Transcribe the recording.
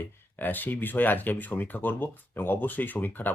সেই বিষয়ে আজকে আমি সমীক্ষা করব এবং অবশ্যই সমীক্ষাটা।